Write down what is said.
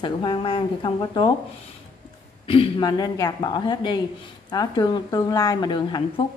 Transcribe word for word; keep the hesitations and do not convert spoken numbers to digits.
Sự hoang mang thì không có tốt mà nên gạt bỏ hết đi. Đó, trương tương lai mà đường hạnh phúc.